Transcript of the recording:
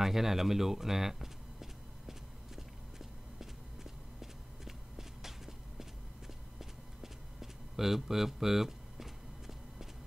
านแค่ไหนเราไม่รู้นะฮะ ปึ๊บปึ๊บปึ๊บ